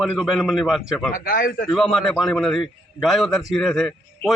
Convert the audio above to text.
તો બે નંબરની વાત છે, પણ પીવા માટે પાણી નથી, ગાયો તરસી રહે છે. કોઈ.